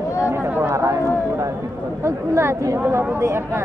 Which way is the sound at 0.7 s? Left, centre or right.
Right.